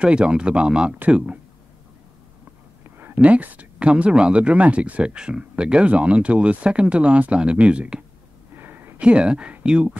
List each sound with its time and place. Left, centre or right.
0.0 s speech: centre
3.2 s speech: right
8.5 s a sound: right
9.0 s speech: centre